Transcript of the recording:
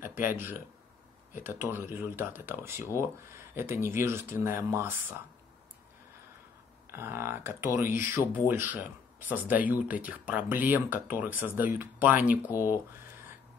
Опять же, это тоже результат этого всего, это невежественная масса, которые еще больше создают этих проблем, которые создают панику.